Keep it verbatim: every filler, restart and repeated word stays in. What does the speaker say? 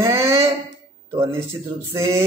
हैं तो निश्चित रूप से।